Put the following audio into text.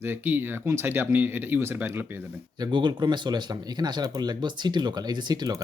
যে কি কোন সাইটে আপনি এটা ইউএসের বাইরেগুলো পেয়ে যাবেন। যে গুগল ক্রোমে চলে আসলাম, এখানে আসার পর লিখবো সিটি লোকাল, এই যে সিটি লোকাল।